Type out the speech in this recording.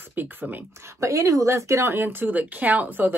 Speak for me. But anywho, let's get on into the count. So the